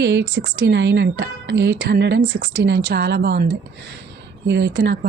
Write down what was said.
869 అంట, 869. చాలా బాగుంది ఇదైతే నాకు.